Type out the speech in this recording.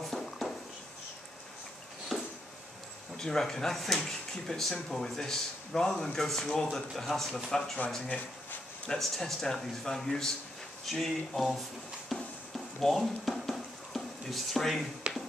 What do you reckon? I think keep it simple with this. Rather than go through all the hassle of factorising it, let's test out these values. G of 1 is 3.